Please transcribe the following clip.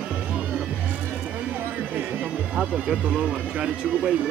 Ah, pues yo to lo chari chugu.